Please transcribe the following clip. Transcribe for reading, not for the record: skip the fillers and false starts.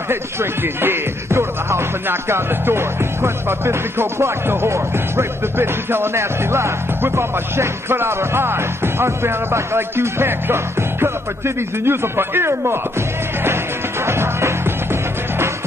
Head shrinking, yeah. Go to the house and knock on the door. Clench my fist and cold block the whore. Rape the bitch and tell her nasty lies. Whip out my shank and cut out her eyes. Arms behind her back like use handcuffs. Cut up her titties and use them for earmuffs.